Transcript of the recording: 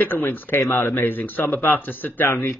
Chicken wings came out amazing, so I'm about to sit down and eat.